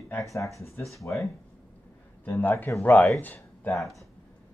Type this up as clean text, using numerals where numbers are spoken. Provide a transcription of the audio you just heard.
X-axis this way, then I can write that.